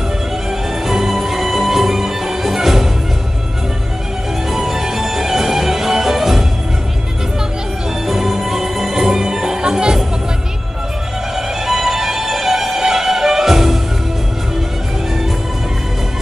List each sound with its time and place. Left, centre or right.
0.5 s music: centre
4.5 s music: centre
8.1 s music: centre; by 9.9 s right
11.3 s music: centre